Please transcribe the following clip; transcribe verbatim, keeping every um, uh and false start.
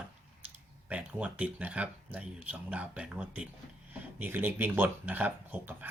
แปดงวดติดนะครับ ได้อยู่ สอง ดาว แปด งวดติด นี่คือเลขวิ่งบนนะครับ หก กับ